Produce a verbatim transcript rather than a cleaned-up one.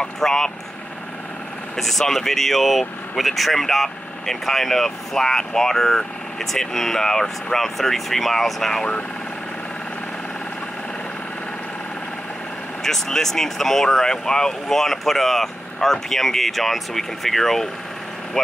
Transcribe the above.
Prop, as you saw in the video, with it trimmed up and kind of flat water, it's hitting uh, around thirty-three miles an hour. Just listening to the motor, I, I want to put a R P M gauge on so we can figure out what